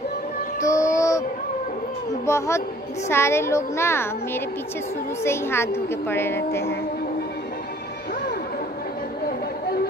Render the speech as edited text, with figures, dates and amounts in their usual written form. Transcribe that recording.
तो बहुत सारे लोग ना मेरे पीछे शुरू से ही हाथ धो के पड़े रहते हैं।